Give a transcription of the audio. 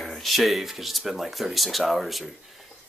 Shave, because it's been like 36 hours or